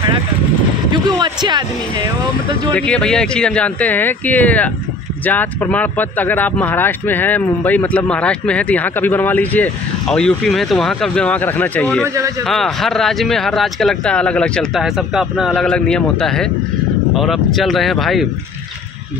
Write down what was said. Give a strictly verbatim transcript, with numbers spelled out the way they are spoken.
खड़ा करो, क्योंकि वो अच्छे आदमी है वो, मतलब जो देखिए भैया एक चीज़ हम जानते हैं कि जात प्रमाण पत्र अगर आप महाराष्ट्र में हैं, मुंबई मतलब महाराष्ट्र में हैं तो यहाँ का भी बनवा लीजिए, और यूपी में है तो वहाँ का भी बनवा के रखना चाहिए। हाँ, हर राज्य में हर राज्य का लगता है अलग अलग चलता है, सबका अपना अलग अलग नियम होता है। और अब चल रहे हैं भाई।